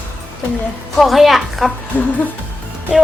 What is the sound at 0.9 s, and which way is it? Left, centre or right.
Speech, centre.